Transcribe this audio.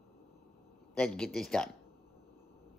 Let's get this done.